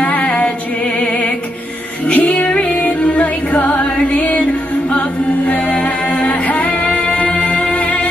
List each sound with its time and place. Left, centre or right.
0.0 s female singing: left
2.1 s music: left
6.9 s music: left